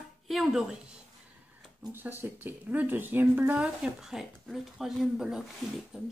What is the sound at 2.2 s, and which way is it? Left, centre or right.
Speech, right.